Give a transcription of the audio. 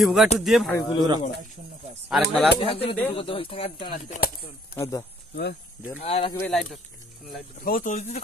একটু দিয়ে ভাগে খুলে। আরেক মালা। আর রাখবে লাইট।